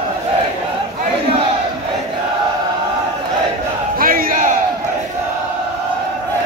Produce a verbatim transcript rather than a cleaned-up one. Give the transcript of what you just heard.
Haydar!